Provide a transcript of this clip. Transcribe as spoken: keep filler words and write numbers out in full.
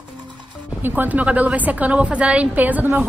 Enquanto meu cabelo vai secando, eu vou fazer a limpeza do meu